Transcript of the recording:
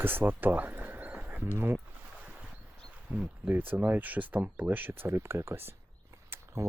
Кислота. Ну, дивіться, навіть щось там плещеться, рибка якась.